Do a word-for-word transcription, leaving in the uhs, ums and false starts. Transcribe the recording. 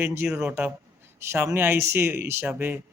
জিরোর ওটা সামনে আইসে হিসাবে।